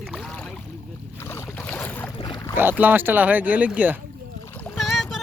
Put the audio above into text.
কাতলা মাছটা লাফায় গেলে গিয়া।